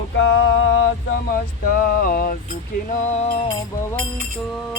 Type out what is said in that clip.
લોકા સમસ્તા સુખિનો ભવન્તુ.